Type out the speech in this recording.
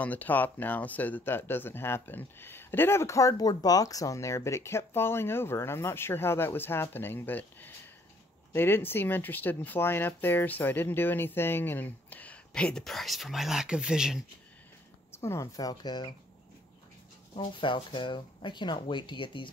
On the top now so that that doesn't happen. I did have a cardboard box on there, but it kept falling over, and I'm not sure how that was happening, but they didn't seem interested in flying up there, so I didn't do anything and paid the price for my lack of vision. What's going on, Falco? Oh, Falco. I cannot wait to get these